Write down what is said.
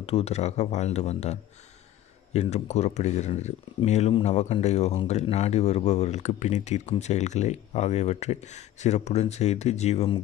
தூதராக வாழ்ந்து வந்தார் என்றும் கூறப்படுகிறது. மேலும் நவகண்ட யோகங்கள், நாடி வருபவர்களுக்கு பிணி தீர்க்கும் செயல்களை ஆகியவற்றை சிறப்புடன் செய்து ஜீவ.